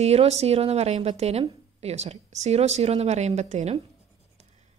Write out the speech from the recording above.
0 0 എന്ന് പറയുമ്പോഴത്തേനും, അയ്യോ സോറി, 0 0 എന്ന് പറയുമ്പോഴത്തേനും.